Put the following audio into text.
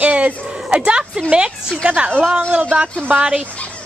Is a dachshund mix. She's got that long little dachshund body.